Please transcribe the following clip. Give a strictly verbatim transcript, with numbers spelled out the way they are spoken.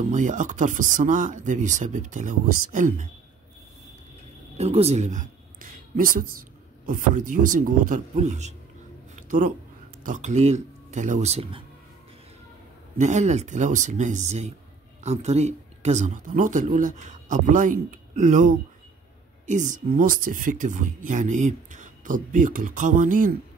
مية أكتر في الصناعة، ده بيسبب تلوث الماء. الجزء اللي بعده methods of reducing water pollution، طرق تقليل تلوث الماء. نقلل تلوث الماء إزاي؟ عن طريق كذا نقطة. النقطة الأولى applying law is most effective way. يعني إيه؟ تطبيق القوانين.